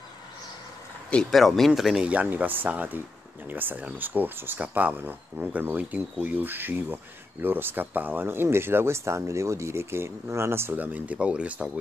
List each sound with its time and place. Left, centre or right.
1.3 s speech: centre
2.0 s speech: right